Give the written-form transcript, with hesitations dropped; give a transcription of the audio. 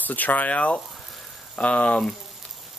To try out.